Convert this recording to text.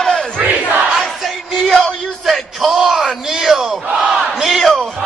I say Neo, you say con. Neo. Neo.